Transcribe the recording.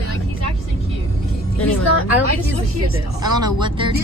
Like, he's actually cute. Anyway. He's not, I don't think he's the cutest. I don't know what they're